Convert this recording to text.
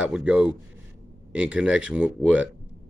That would go in connection with what?